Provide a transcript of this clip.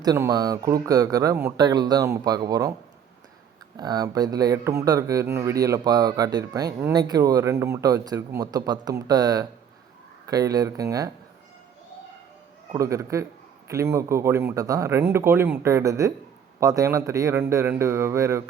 நம்ம கொடுக்க இருக்கிற முட்டைகள் தான் நம்ம பார்க்க போகிறோம். இப்போ இதில் 8 முட்டை இருக்குதுன்னு வீடியோவில் காட்டியிருப்பேன். இன்றைக்கி ஒரு 2 முட்டை வச்சுருக்கு. மொத்தம் 10 முட்டை கையில் இருக்குங்க கொடுக்கறக்கு. கிளிமூக்கு கோழி முட்டை தான். 2 கோழி முட்டையிடுது. பார்த்தீங்கன்னா தெரியும், ரெண்டு ரெண்டு வெவ்வேறு.